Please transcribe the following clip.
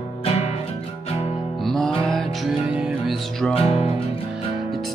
My dream is wrong. It's